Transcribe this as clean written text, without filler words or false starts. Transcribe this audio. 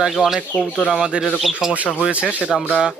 আগে অনেক কবুতর আমাদের এরকম সমস্যা হয়েছে, সেটা আমরা।